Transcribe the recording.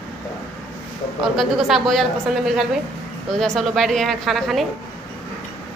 और कद्दू का साग बहुत ज़्यादा पसंद है मेरे घर में। तो इधर सब लोग बैठ गए हैं खाना खाने।